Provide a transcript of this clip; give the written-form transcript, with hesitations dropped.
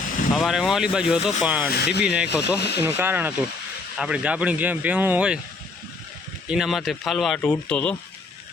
સવારે હું ઓલી બાજુ હતો પણ ડીબી નાખ્યો હતો. એનું કારણ હતું, આપણી ગાભણી ગેમ ભેહું હોય એના માથે ફાલવા હાટું ઉડતો હતો.